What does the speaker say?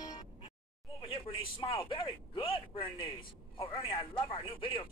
Over here, Bernice. Smile. Very good, Bernice. Oh, Ernie, I love our new video.